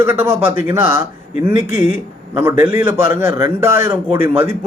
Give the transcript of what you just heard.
கட்டமாக பார்த்தீங்கன்னா இன்னைக்கு நம்ம டெல்லியில் பாருங்கள், 2000 கோடி மதிப்பு.